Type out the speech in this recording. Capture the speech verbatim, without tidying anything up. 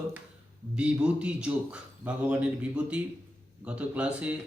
বিভূতি যোগ, ভগবানের বিভূতি। গত ক্লাসে।